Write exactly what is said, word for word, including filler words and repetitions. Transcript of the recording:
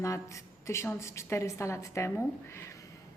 Ponad tysiąc czterysta lat temu.